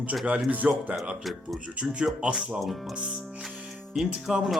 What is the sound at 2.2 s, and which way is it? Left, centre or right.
Speech, right.